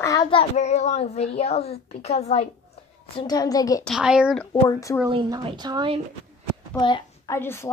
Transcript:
I have that very long videos is because, like, sometimes I get tired or it's really nighttime, but I just